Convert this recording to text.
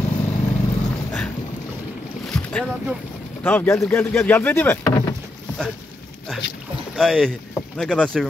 Gel amca. Tamam, geldim geldim geldim. Yardım edeyim mi? Ay ne kadar seviyorum.